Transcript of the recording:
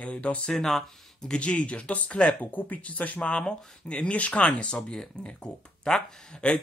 Do syna, gdzie idziesz? Do sklepu, kupić ci coś, mamo? Mieszkanie sobie kup, tak?